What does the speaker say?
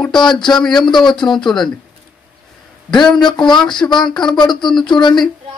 1వ అధ్యాయం 8వ వచనం చూడండి. దేవుని యొక్క వాక్య భాగం కనబడుతుంది చూడండి.